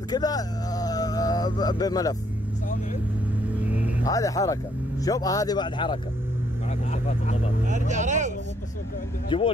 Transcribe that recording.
كذا بملف. هذه حركة، شوف هذه بعد حركة. معك كشافات الضباب. ارجع. جيبوا.